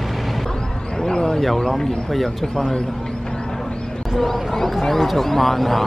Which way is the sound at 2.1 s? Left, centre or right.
Centre.